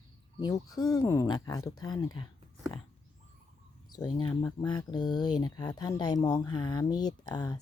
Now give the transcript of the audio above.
นิ้วครึ่งนะคะ ทุกท่านค่ะค่ะ สวยงามมากๆเลยนะคะ ท่านใดมองหามีด